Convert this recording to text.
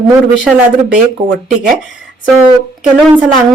3 whistle ಆದ್ರೂ ಬೇಕು ಒಟ್ಟಿಗೆ. ಸೊ ಕೆಲವೊಂದ್ಸಲ.